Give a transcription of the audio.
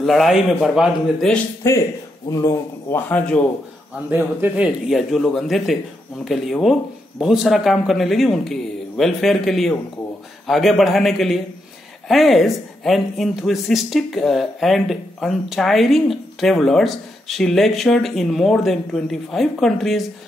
लड़ाई में बर्बाद हुए देश थे, उन लोग वहाँ जो अंधे होते थे या जो लोग अंधे थे उनके लिए वो बहुत सारा काम करने लगी, उनकी वेलफेयर के लिए, उनको आगे बढ़ाने के लिए। As an enthusiastic and untiring travelers, she lectured in more than 25 countries.